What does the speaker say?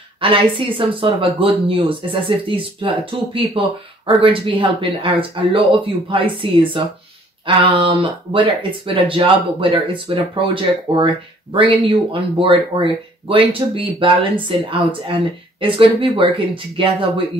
And I see some sort of a good news. It's as if these two people are going to be helping out a lot of you Pisces, whether it's with a job, whether it's with a project, or bringing you on board, or going to be balancing out, and it's going to be working together with